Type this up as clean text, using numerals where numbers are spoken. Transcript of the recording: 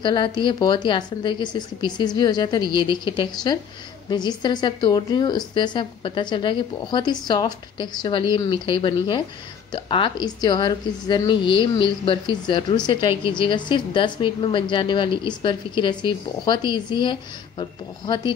निकल आती है। बहुत ही आसान तरीके से इसके पीसेस भी हो जाते हैं। और ये देखिए टेक्सचर, मैं जिस तरह से आप तोड़ रही हूँ उस तरह से आपको पता चल रहा है कि बहुत ही सॉफ्ट टेक्सचर वाली ये मिठाई बनी है। तो आप इस त्योहारों के सीज़न में ये मिल्क बर्फ़ी ज़रूर से ट्राई कीजिएगा। सिर्फ 10 मिनट में बन जाने वाली इस बर्फ़ी की रेसिपी बहुत ही ईजी है और बहुत ही।